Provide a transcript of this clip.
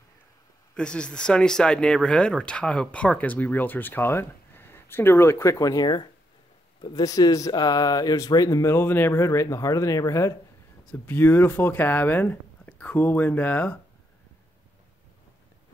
This is the Sunnyside neighborhood, or Tahoe Park as we realtors call it. I'm just gonna do a really quick one here. But this is just right in the middle of the neighborhood, right in the heart of the neighborhood. It's a beautiful cabin, a cool window.